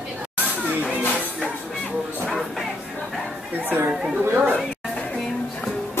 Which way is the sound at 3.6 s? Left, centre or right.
Right.